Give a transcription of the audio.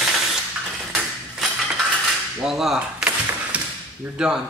Voila, you're done.